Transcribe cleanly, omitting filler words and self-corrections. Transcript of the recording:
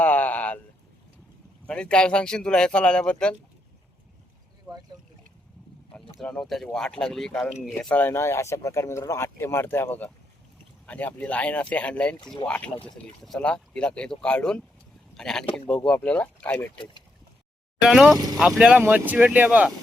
आणि काय सांगशील तुला हेसाल आल्याबद्दल? आणि मित्रांनो, त्याची वाट लागली, कारण हेसाळ आहे ना, अशा प्रकारे मित्रांनो आट्टे मारतोय हा बघा. आणि आपली लाईन असते हँडलाईन, तिची वाट लावते सगळी. तर चला, तिला येतो काढून आणि आणखीन बघू आपल्याला काय भेटतंय. मित्रांनो, आपल्याला मच्छी भेटली आहे बघा.